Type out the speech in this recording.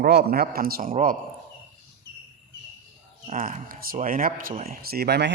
รอบนะครับ พันสองรอบ สวยนะครับ สวย สีใบไม้